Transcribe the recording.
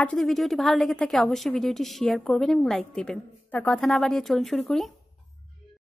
আর যদি ভিডিওটি ভালো লেগে থাকে অবশ্যই ভিডিওটি শেয়ার করবেন এবং লাইক দেবেন। তার কথা না বাড়িয়ে চলুন শুরু করি।